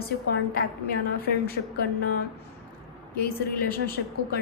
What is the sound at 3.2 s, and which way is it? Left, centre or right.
Speech, left.